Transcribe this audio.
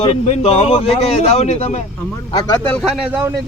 તો અમુક જગ્યાએ જાઓ ને તમે, આ કતલખાને જાઓ ને.